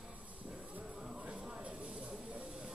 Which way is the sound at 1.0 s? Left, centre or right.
Centre.